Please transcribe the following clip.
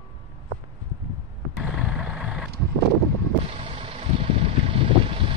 (no speech)